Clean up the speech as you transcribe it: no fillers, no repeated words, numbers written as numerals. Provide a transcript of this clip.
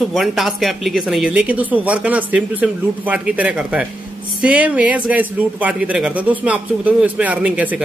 One task application है ये, लेकिन दोस्तों वर्क ना same to same लूटपाट की तरह करता है, same as guys लूटपाट की तरह करता है। दोस्तों मैं आपसे बताऊं इसमें अर्निंग कैसे।